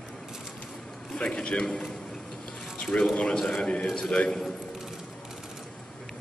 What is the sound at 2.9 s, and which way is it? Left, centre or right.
Speech, left.